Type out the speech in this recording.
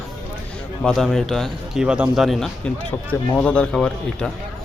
বাদাম, এটা কি বাদাম জানি না, কিন্তু সবচেয়ে মজাদার খাবার এটা।